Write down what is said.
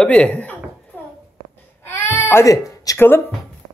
Tabii. Hadi çıkalım.